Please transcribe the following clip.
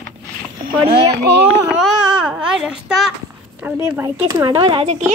और ये ओ हाँ रास्ता अपने भाई के स्मार्ट वॉच आ चुकी है।